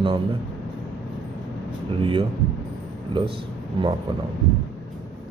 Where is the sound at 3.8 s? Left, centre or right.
Right.